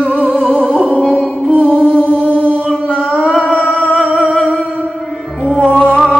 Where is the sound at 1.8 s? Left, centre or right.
Right.